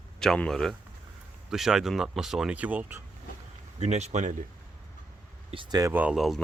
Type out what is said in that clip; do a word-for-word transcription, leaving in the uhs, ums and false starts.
Camları, dış aydınlatması on iki volt, güneş paneli isteğe bağlı.